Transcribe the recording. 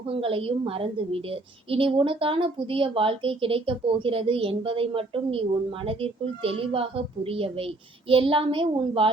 சோகங்களையும் மறந்துவிடு. இனி உனக்கான புதிய வாழ்க்கை கிடைக்கப் போகிறது என்பதை மட்டும் நீ உன் மனதிற்குள் தெளிவாக புரியவை. எல்லாமே உன்.